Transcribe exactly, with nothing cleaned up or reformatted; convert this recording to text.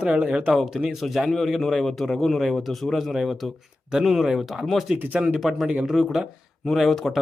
ಹೇಳ್ತಾ ಹೋಗ್ತೀನಿ. ಸೊ ಜಾನ್ವಿ ಅವರಿಗೆ ನೂರೈವತ್ತು, ರಘು ನೂರೈವತ್ತು, ಸೂರಜ್ ನೂರೈವತ್ತು, ಧನು ನೂರೈವತ್ತು. ಆಲ್ಮೋಸ್ಟ್ ಈ ಕಿಚನ್ ಡಿಪಾರ್ಟ್ಮೆಂಟ್ಗೆ ಎಲ್ಲರಿಗೂ ಕೂಡ ನೂರೈವತ್ತು ಕೊಟ್ಟ.